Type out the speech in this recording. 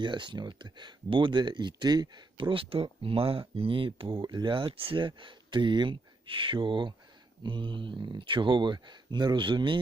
Пояснювати. Буде йти просто маніпуляція тим, що чого ви не розумієте.